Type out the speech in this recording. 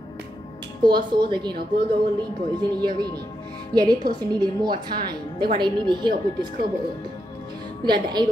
Four Swords again, a Virgo or Libra is in your reading. Yeah, this person needed more time. That's why they needed help with this cover up. We got the Eight.